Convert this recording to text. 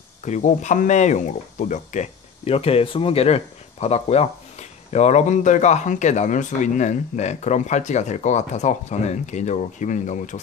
그리고 판매용으로 또 몇 개, 이렇게 20개를 받았고요. 여러분들과 함께 나눌 수 있는 그런 팔찌가 될 것 같아서 저는 개인적으로 기분이 너무 좋습니다.